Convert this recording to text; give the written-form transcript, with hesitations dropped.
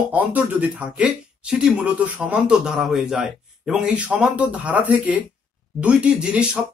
অন্তর যদি থাকে সেটি মূলত সমান্তর ধারা হয়ে যায়। এবং এই সমান্তর ধারা থেকে দুইটি জিনিস সব